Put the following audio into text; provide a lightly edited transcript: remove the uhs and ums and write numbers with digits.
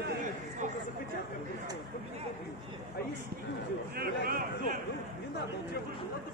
Сколько захотят, столько забьют. А есть люди, блядь, ну, не надо, у тебя надо.